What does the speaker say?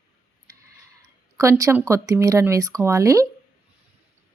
కొంచెం కొత్తిమీరను వేసుకోవాలి.